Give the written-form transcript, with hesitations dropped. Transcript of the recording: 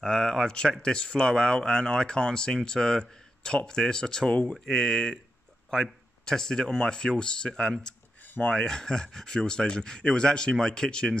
I've checked this flow out and I can't seem to top this at all. I tested it on my fuel station. It was actually my kitchen